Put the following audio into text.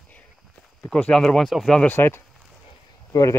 Because the other ones of the other side were.